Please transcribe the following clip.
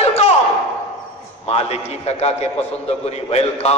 Welcome. মালিকি ফেকাকে পছন্দ করি, welcome.